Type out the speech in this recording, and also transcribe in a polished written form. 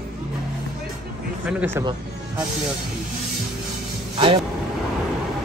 Ano gusto mo? Hot milk tea. Ayaw.